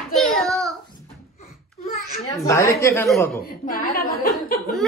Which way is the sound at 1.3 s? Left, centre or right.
Left.